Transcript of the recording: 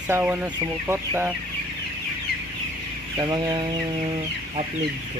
Sawa na sumuporta sa mga upload ko.